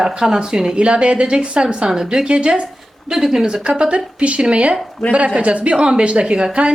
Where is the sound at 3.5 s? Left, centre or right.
Right.